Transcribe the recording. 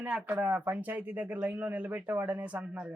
అక్కడ పంచాయతీ దగ్గర లైన్ లో నిలబెట్టేవాడు అనేసి అంటున్నారు.